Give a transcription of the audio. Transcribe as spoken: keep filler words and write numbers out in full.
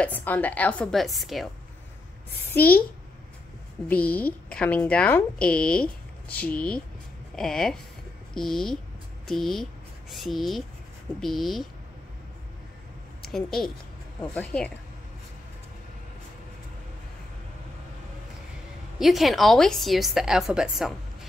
On the alphabet scale. C, B, coming down, A, G, F, E, D, C, B, and A over here. You can always use the alphabet song.